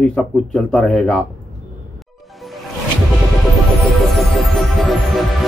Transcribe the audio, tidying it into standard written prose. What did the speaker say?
ही सब कुछ चलता रहेगा।